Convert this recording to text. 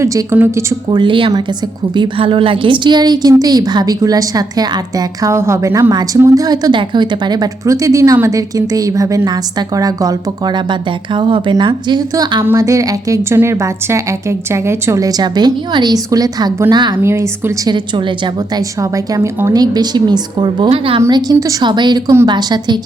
যে কোনো কিছু করলেই আমার কাছে খুবই ভালো লাগে। নেক্সট ইয়ারে কিন্তু এই ভাবিগুলার সাথে আর দেখাও হবে না, মাঝে মধ্যে হয়তো দেখা হতে পারে, বাট প্রতিদিন আমাদের কিন্তু এইভাবে নাস্তা করা, গল্প করা বা দেখাও হবে না, যেহেতু আমাদের এক একজনের বাচ্চা এক এক জায়গায় চলে যাবে। আমিও আর এই স্কুলে থাকবো না, আমিও স্কুল ছেড়ে চলে যাব, তাই সবাইকে আমি অনেক বেশি মিস করব। আর আমরা কিন্তু সবাই এরকম বাসা থেকে